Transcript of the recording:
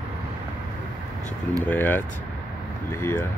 شوف المرايات اللي هي.